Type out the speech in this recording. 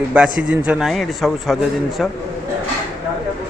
ବାସି ଜିନିଷ ନାହିଁ, ଏଠି ସବୁ ସଜ ଜିନିଷ।